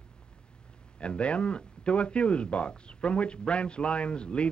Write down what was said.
And then to a fuse box from which branch lines lead